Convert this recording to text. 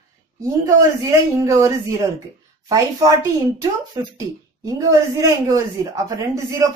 இங்க ஒரு 0, இங்க ஒரு 0 இருக்கு. 540 இன்டூ 50, இங்க ஒரு 0, இங்க ஒரு 0. அப்ப ரெண்டு 0.